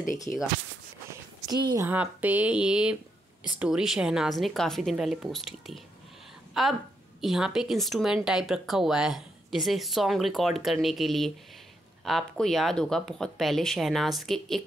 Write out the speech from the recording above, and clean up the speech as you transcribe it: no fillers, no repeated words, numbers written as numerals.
देखिएगा कि यहाँ पे ये स्टोरी शहनाज ने काफ़ी दिन पहले पोस्ट की थी। अब यहाँ पे एक इंस्ट्रूमेंट टाइप रखा हुआ है जैसे सॉन्ग रिकॉर्ड करने के लिए। आपको याद होगा बहुत पहले शहनाज के एक